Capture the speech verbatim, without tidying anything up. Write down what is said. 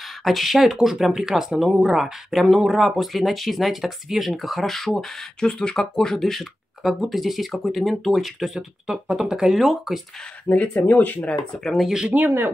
Очищают кожу прям прекрасно, на ура. Прям на ура после ночи, знаете, так свеженько, хорошо. Чувствуешь, как кожа дышит, как будто здесь есть какой-то ментольчик. То есть это потом такая легкость на лице. Мне очень нравится. Прям на ежедневное.